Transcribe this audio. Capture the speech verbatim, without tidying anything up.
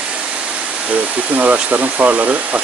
Evet, bütün araçların farları açık.